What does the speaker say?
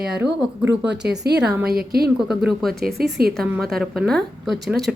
ఒక గ్రూప్ వచ్చేసి రామయ్యకి, ఇంకొక గ్రూప్ వచ్చేసి సీతమ్మ తరపున వచ్చిన.